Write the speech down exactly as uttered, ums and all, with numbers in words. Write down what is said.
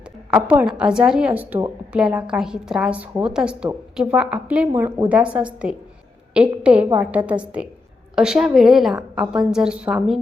आपण आजारी असतो, आपल्याला काही त्रास होत असतो किंवा आपले मन उदास असते, एकटे वाटत असते, अशा वेळेला आपण जर स्वामी.